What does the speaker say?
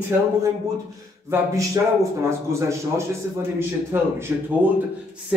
Tell مهم بود و بیشتر هم گفتم از گذشته هاش استفاده می‌شه. Tell می‌شه told.